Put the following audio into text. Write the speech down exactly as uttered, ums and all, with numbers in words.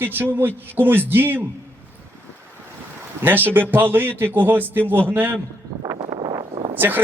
чомусь, комусь дім, не щоби палити когось тим вогнем. Це.